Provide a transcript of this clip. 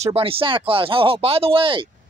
Bunny, Santa Claus. Ho, ho. By the way,